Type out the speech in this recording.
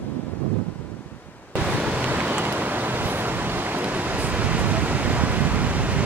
(no speech)